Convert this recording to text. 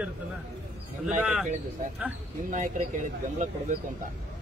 ಇರುತ್ತಲ್ಲ. ನಿಮ್ಮ ನಾಯಕರೇ ಕೇಳಿದ್ದು ಸರ್, ನಿಮ್ಮ ನಾಯಕರೇ ಕೇಳಿದ್ದು ಬೆಂಬಲ ಕೊಡಬೇಕು ಅಂತ.